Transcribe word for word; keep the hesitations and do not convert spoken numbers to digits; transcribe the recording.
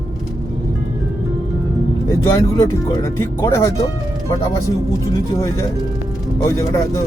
এই জয়েন্টগুলো ঠিক করে না, ঠিক করে হয়তো, বাট আবার সেই উঁচু নিচু হয়ে যায়, ওই জায়গাটা হয়তো।